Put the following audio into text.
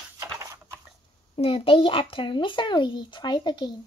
The day after, Mr. Noisy tried again.